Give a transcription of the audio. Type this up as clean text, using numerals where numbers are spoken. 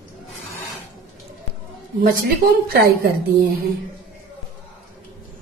मछली को हम फ्राई कर दिए हैं।